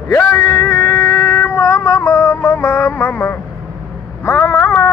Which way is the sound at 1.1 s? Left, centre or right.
Left.